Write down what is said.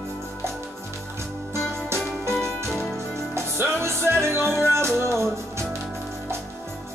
Sun was setting over Avalon.